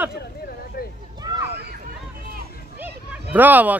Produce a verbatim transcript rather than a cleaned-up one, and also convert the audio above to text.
Bravo.